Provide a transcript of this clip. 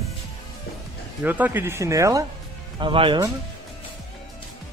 E eu tô aqui de chinela, havaiana.